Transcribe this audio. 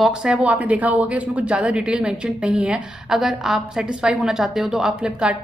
Box है वो आपने देखा होगा कि उसमें कुछ ज़्यादा डिटेल मेंशन नहीं है। अगर आप सेटिस्फाई होना चाहते हो तो आप फ्लिपकार्ट।